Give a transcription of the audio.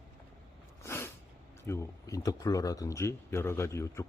요 인터쿨러라든지 여러가지 요쪽.